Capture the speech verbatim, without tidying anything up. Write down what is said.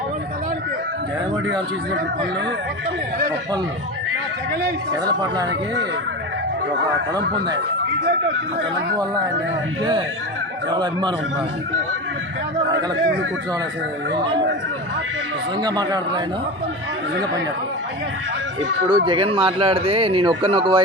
జగన్మోహన్ రెడ్డి గారు చేసినటువంటి పనులు గొప్ప పనులు. పేదల పట్టణానికి ఒక తలంపు ఉంది ఆయన. ఆ తలంపు వల్ల ఆయన అంటే జనాల అభిమానం ఉంది బాగా. ఆయన కూలి కూర్చోవాలి అసలు ఏం లేదు. నిజంగా మాట్లాడుతారు ఆయన, నిజంగా పనిచేస్తారు. ఇప్పుడు జగన్ మాట్లాడితే నేను ఒక్కరిని ఒక.